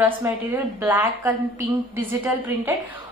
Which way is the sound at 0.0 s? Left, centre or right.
Centre.